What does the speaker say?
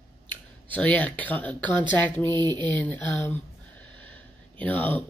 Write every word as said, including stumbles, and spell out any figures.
So yeah, co- contact me and, um, you know,